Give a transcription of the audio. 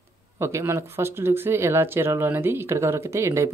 Okay, మనకు first lyrics ఎలా చేరాలో అనేది ఇక్కడ వరకు అయితే ఎండ్ అయిపోయింది.